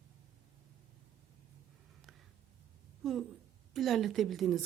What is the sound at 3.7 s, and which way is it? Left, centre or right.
Speech, centre.